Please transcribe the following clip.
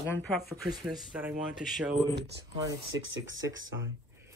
One prop for Christmas that I wanted to show is Sonic 666 sign.